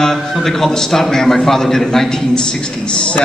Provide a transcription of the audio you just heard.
Something called The Stuntman my father did in 1967.